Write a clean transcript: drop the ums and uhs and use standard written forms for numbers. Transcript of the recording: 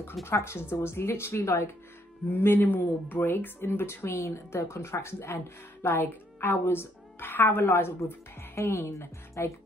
The contractions, there was literally like minimal breaks in between the contractions, and like I was paralyzed with pain, like.